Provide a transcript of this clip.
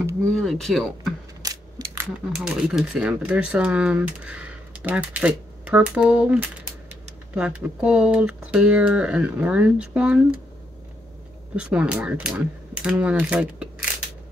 Really cute. I don't know how well you can see them, but there's some black, like purple, black with gold, clear, and orange one. Just one orange one. And one that's like